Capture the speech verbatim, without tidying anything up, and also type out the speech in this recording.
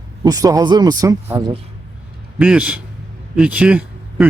Usta hazır mısın? Hazır. bir, iki, üç.